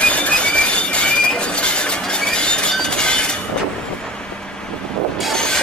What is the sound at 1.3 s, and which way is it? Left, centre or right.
Train, left.